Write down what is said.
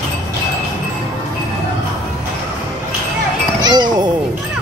Oh.